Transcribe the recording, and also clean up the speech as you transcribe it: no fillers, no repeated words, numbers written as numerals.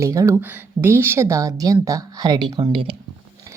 ದೇಶದಾದ್ಯಂತ ಹರಡಿಕೊಂಡಿದೆ.